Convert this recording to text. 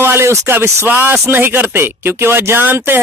वाले उसका विश्वास नहीं करते, क्योंकि वह जानते हैं।